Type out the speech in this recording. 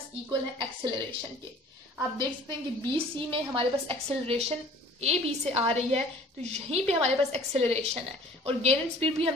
Equal है acceleration के। आप देख सकते हैं कि BC में हमारे पास एक्सेलरेशन AB से आ रही है, तो यहीं पे हमारे पास एक्सेलरेशन है और gain in speed भी।